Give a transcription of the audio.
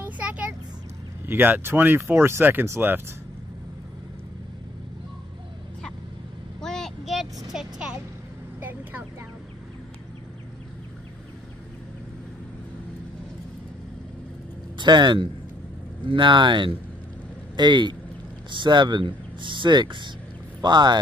Seconds. You got 24 seconds left. When it gets to 10, then count down. 10, 9, 8, 7, 6, 5.